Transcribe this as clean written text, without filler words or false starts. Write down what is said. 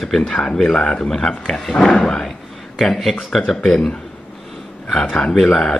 จะเป็นฐานเวลาถูกไหมครับ แกน x แกน y แกน x ก็จะเป็น ฐานเวลา